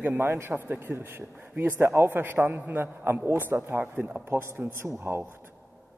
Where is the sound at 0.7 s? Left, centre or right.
Right.